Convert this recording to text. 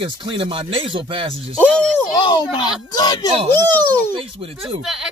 It's cleaning my nasal passages. Ooh, oh my goodness. Oh, I just touched my face with it too.